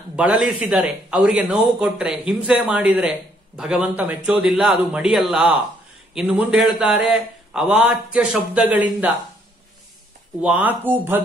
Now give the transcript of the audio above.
ಬಳಲಿಸಿದರೆ, ಅವರಿಗೆ ನೋವು ಕೊಟ್ರೆ, ಹಿಂಸೆ ಮಾಡಿದರೆ ಭಗವಂತ ಮೆಚ್ಚೋದಿಲ್ಲ, ಅದು ಮಡಿಯಲ್ಲ. ಇನ್ನು ಮುಂದೆ ಹೇಳ್ತಾರೆ, ಅವಾಚ್ಯ ಶಬ್ದಗಳಿಂದ ವಾಕು.